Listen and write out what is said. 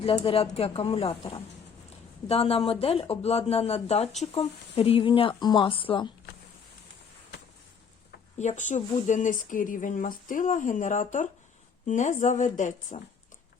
Для зарядки акумулятора. Дана модель обладнана датчиком рівня масла. Якщо буде низький рівень мастила, генератор не заведеться.